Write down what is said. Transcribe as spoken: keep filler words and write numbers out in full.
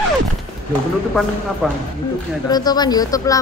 Loh, penutupan apa? YouTube-nya itu? Penutupan YouTube lah.